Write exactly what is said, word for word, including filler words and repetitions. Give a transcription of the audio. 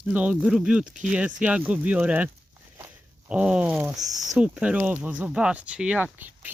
No, grubiutki jest, ja go biorę. O, superowo, zobaczcie, jaki.